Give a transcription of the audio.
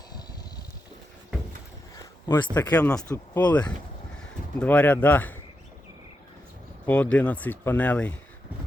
Ось таке в нас тут поле. Два ряда по 11 панелей.